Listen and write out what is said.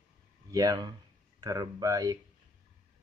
Yang terbaik.